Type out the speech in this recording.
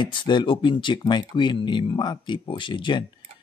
Dahil open check my queen, ni mati po siya dyan.